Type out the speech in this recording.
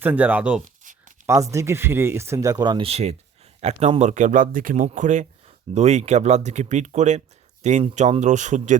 ইস্তেঞ্জার আদব। পাঁচ দিকে ফিরে ইস্তেঞ্জা করা নিষেধ। ১ নম্বর, কেবলার দিকে মুখ করে। ২, কেবলার দিকে পিঠ করে। ৩, চন্দ্র সূর্যের।